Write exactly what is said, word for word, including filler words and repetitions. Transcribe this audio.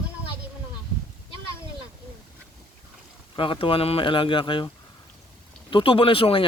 Manungay, di manungay. Yan lang, yan lang. Kakatuwa naman may alaga kayo. Tutubo na yung sungay niya.